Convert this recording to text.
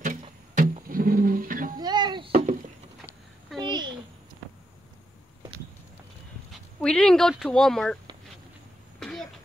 There's. Hey. We didn't go to Walmart. Yep.